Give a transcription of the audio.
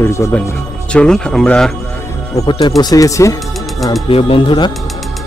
তৈরি করবেন না। চলুন আমরা ওপরটায় বসে গেছি প্রিয় বন্ধুরা।